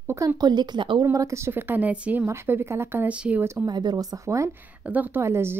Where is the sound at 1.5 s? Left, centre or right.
Right.